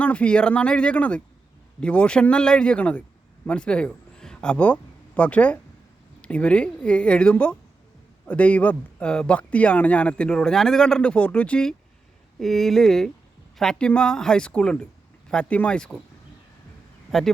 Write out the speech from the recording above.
Fear എന്നാണ് എഴുതിയേക്കണത്, devotion എന്നല്ല എഴുതിയേക്കണത്. മനസ്സിലായോ? അപ്പോൾ പക്ഷേ ഇവർ എഴുതുമ്പോൾ ദൈവ ഭക്തിയാണ് ജ്ഞാനത്തിന്റെ ഉറവിടം. ഞാനിത് കണ്ടിട്ടുണ്ട്. ഫോർട്ട് കൊച്ചിയിൽ ഫാറ്റിമ ഹൈസ്കൂളുണ്ട്. Fatima high school.